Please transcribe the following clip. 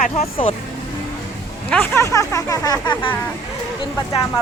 ทอดสด กินประจำ.